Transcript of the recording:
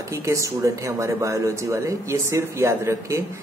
बाकी के स्टूडेंट हैं हमारे बायोलॉजी वाले, ये सिर्फ याद रखें।